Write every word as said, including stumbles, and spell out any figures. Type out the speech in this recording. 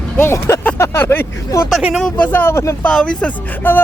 Aray, putang ina mo, basa ako ng pawis. Ang